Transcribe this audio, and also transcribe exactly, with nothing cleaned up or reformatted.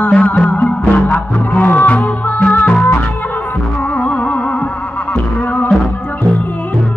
น่ารักทั้งคู่ ฟ้ายังโสดโปรดจงคิด